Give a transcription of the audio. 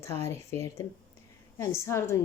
Tarif verdim. Yani sardunyalar.